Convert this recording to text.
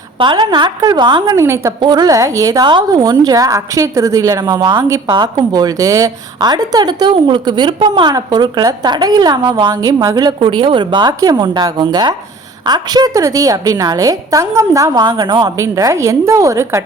பல நாட்கள் வாங்க நினைத்த பொருளை ஏதாவது ஒன்றை அக்ஷய திருதியில நம்ம வாங்கி பார்க்கும்பொழுது அடுத்தடுத்து உங்களுக்கு விருப்பமான பொருட்களை தடையில்லாமல் வாங்கி மகிழக்கூடிய ஒரு பாக்கியம் உண்டாகுங்க. அக்ஷய திருதி அப்படின்னாலே தங்கம் தான் வாங்கணும் அப்படின்ற எந்த ஒரு